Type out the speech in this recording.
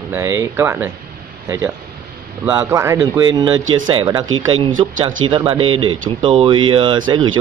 Đấy các bạn này, thấy chưa? Và các bạn hãy đừng quên chia sẻ và đăng ký kênh giúp Trang Trí 3D để chúng tôi sẽ gửi cho.